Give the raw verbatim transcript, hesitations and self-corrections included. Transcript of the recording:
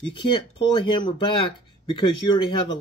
You can't pull a hammer back because you already have a